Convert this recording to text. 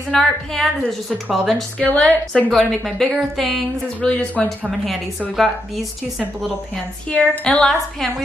Cuisinart pan. This is just a 12-inch skillet, so I can go ahead and make my bigger things. This is really just going to come in handy. So we've got these two simple little pans here. And last pan we